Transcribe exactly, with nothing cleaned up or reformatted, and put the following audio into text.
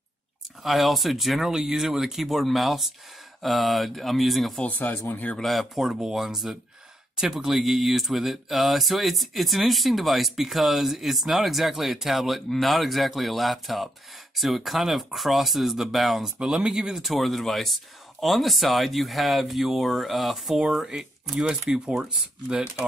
I also generally use it with a keyboard and mouse. Uh, I'm using a full-size one here, but I have portable ones that typically get used with it. Uh, so it's, it's an interesting device because it's not exactly a tablet, not exactly a laptop. So it kind of crosses the bounds. But let me give you the tour of the device. On the side, you have your, uh, four U S B ports that